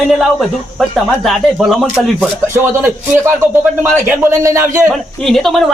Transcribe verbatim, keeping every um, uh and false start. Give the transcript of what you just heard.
લાવું બધું, પણ તમારે જાતે ભલામણ કરવી પડે. કશો વાંધો નહીં, તું એકવાર કહો પોપટને મારા ઘેર બોલાવીને લઈને આવજે. પણ એને તો મને.